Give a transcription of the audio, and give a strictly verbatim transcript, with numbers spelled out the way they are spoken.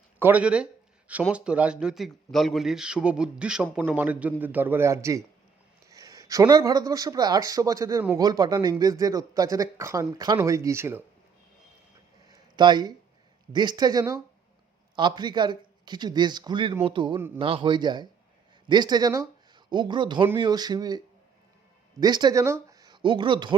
করজোরে সমস্ত রাজনৈতিক দলগুলির শুভবুদ্ধি সম্পন্ন মানুষজনদের দরবারে আর্জি, সোনার ভারতবর্ষ প্রায় আটশো বছরের মুঘল, পাঠান, ইংরেজদের অত্যাচারে খান খান হয়ে গিয়েছিল। তাই দেশটা যেন আফ্রিকার কিছু দেশগুলির মতো না হয়ে যায়, দেশটা যেন উগ্র ধর্মীয় শিবি- দেশটা যেন উগ্র।